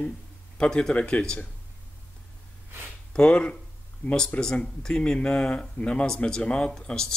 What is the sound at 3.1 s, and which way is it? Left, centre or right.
Speech, centre.